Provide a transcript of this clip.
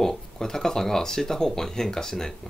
これ高さがθ方向に変化してない。